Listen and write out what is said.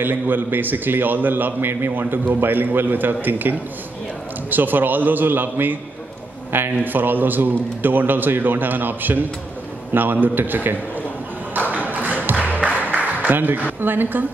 Bilingual, basically all the love made me want to go bilingual without thinking. So for all those who love me and for all those who don't also, you don't have an option. நான் வந்துட்டுருக்கேன். நன்றி. வணக்கம்.